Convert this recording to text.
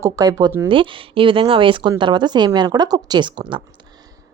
Cook అయిపోతుంది. ఈ విధంగా వేసుకున్న తర్వాత సేమియాను కూడా కుక్ చేసుకుందాం.